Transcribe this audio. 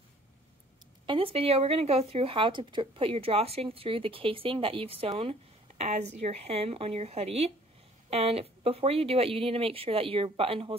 In this video, we're going to go through how to put your drawstring through the casing that you've sewn as your hem on your hoodie. And before you do it, you need to make sure that your buttonholes